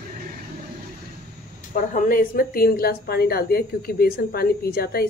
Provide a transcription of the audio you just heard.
और हमने इसमें 3 गिलास पानी डाल दिया क्योंकि बेसन पानी पी जाता है।